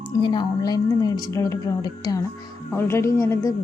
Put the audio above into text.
ഞാൻ ഓൺലൈനിൽ നിന്ന് മേടിച്ചിട്ടുള്ളൊരു പ്രോഡക്റ്റാണ്. ഓൾറെഡി ഞാനിത്.